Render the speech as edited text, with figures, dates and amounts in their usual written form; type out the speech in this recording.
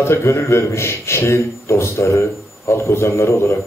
Gönül vermiş şiir dostları, halk ozanları olarak.